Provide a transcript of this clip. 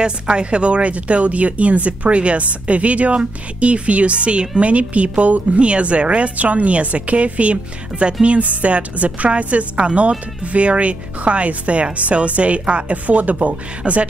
As I have already told you in the previous video, if you see many people near the restaurant, near the cafe, that means that the prices are not very high there, so they are affordable. That